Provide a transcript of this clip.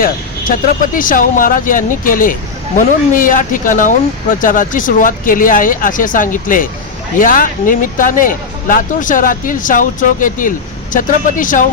छत्रपती शाहू महाराज यांनी केले, म्हणून मी या ठिकाणाहून प्रचाराची सुरुवात केली आहे, असे सांगितले. या निमित्ताने लातूर शहरातील शाहू चौक येथील छत्रपती शाहू.